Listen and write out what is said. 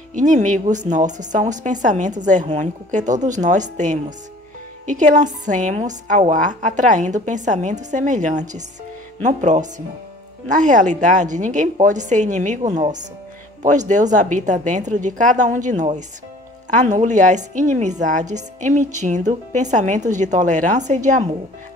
Inimigos nossos são os pensamentos errôneos que todos nós temos e que lancemos ao ar, atraindo pensamentos semelhantes no próximo. Na realidade, ninguém pode ser inimigo nosso, pois Deus habita dentro de cada um de nós. Anule as inimizades, emitindo pensamentos de tolerância e de amor.